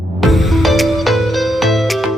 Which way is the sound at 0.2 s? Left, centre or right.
Centre.